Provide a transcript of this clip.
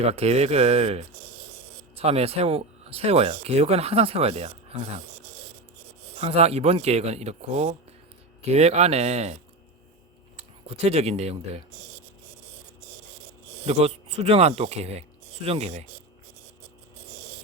제가 계획을 처음에 세워요. 계획은 항상 세워야 돼요. 항상. 항상 이번 계획은 이렇고 계획 안에 구체적인 내용들 그리고 수정한 또 계획, 수정 계획.